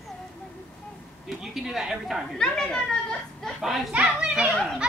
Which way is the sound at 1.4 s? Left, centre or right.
Centre.